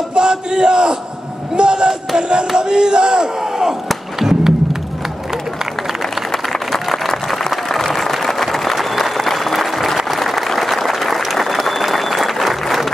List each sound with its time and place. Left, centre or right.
0.1 s battle cry: right
1.6 s crowd: right
4.2 s music: centre
6.3 s a sound: centre
7.7 s applause: centre